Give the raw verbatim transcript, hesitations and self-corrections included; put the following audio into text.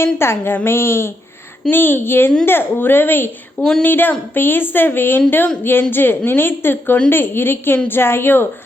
என் தங்கமே, நீ எந்த உறவை உன்னிடம் பேச வேண்டும் என்று நினைத்து கொண்டு இருக்கின்றாயோ?